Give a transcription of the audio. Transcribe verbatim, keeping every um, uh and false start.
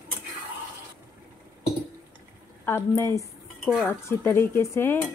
अब मैं इसको अच्छी तरीके से।